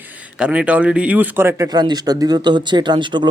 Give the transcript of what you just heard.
কারণ এটা already use করা একটা ট্রানজিস্টর। দ্বিতীয়ত হচ্ছে এই ট্রানজিস্টরগুলো।